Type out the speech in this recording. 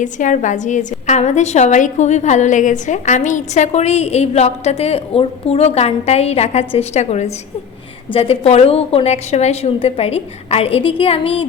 আর বাজিয়েছে, আমাদের সবারই খুবই ভালো লেগেছে। আমি ইচ্ছা করেই এই ব্লগটাতে ওর পুরো গানটাই রাখার চেষ্টা করেছি, যাতে পরেও কোনো এক সময় শুনতে পারি। আর এদিকে আমি